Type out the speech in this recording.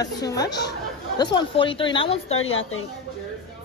That's too much. This one's 43. That one's 30, I think.